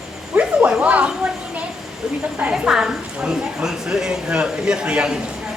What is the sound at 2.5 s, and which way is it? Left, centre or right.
A woman's voice, centre.